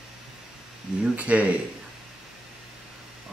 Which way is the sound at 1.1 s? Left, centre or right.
Right.